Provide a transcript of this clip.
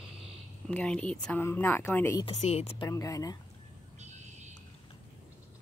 I'm going to eat some. I'm not going to eat the seeds, but I'm going to.